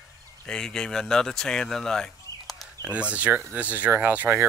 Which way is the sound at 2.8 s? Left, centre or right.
Centre.